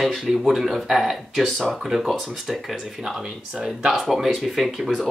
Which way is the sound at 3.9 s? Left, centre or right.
Centre.